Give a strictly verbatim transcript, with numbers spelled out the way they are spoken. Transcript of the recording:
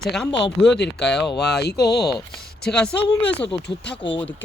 제가 한번 보여드릴까요? 와, 이거 제가 써보면서도 좋다고 느꼈.